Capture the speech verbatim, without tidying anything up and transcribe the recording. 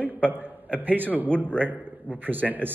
But a piece of it would re- represent a